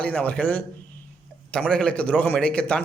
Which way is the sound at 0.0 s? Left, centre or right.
Left.